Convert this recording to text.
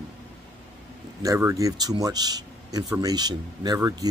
Never give too much information. Never